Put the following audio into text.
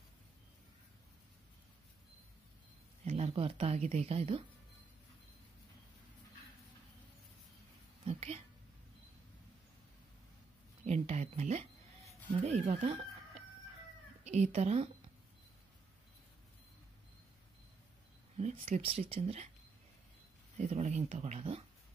ಎಲ್ಲರಿಗೂ ಅರ್ಥ ಆಗಿದೆ ಈಗ ಇದು. ಓಕೆ, ಎಂಟಾದ್ಮೇಲೆ ನೋಡಿ ಇವಾಗ ಈ ಥರ ಸ್ಲಿಪ್ ಸ್ಟಿಚ್ ಅಂದರೆ ಇದ್ರೊಳಗೆ ಹಿಂಗೆ ತಗೊಳ್ಳೋದು.